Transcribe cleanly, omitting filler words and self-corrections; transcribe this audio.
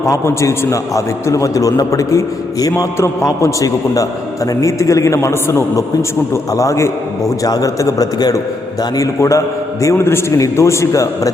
పాపం చేయుచున్న ఆ వ్యక్తుల మధ్యలో ఉన్నప్పటికీ ఏమాత్రం పాపం చేయకుండా తన నీతి కలిగిన మనస్సును నొప్పించుకుంటూ అలాగే బహు జాగ్రత్తగా బ్రతికాడు. దానియేలు కూడా దేవుని దృష్టికి నిర్దోషిగా.